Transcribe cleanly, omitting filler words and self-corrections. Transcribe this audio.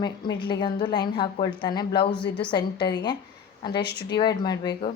ಮಿಡ್ಲಿಗೆ ಒಂದು line ಹಾಕ್ಕೊಳ್ತಾನೆ blouse ಇದು ಸೆಂಟರಿಗೆ, ಅಂದರೆ ಎಷ್ಟು ಡಿವೈಡ್ ಮಾಡಬೇಕು.